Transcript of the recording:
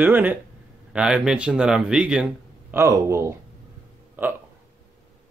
Doing it. And I mentioned that I'm vegan. Oh, well, oh.